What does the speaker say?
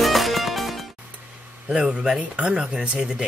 Hello everybody, I'm not going to say the date.